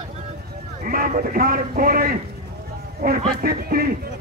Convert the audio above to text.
محمد خان ڪورئي عرف ڊپٽي.